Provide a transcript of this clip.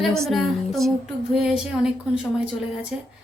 বন্ধুরা, তো মুখ টুক ধুয়ে এসে অনেকক্ষণ সময় চলে গেছে।